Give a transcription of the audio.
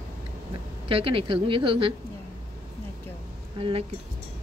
Chơi cái này thường cũng dễ thương hả? Yeah, natural. I like it.